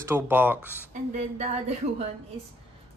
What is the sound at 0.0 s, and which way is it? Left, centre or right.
Speech, centre.